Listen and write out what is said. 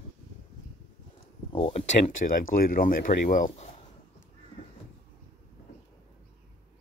Or attempt to, they've glued it on there pretty well.